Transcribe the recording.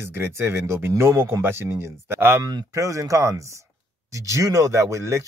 Grade 7, there'll be no more combustion engines. Pros and cons. Did you know that with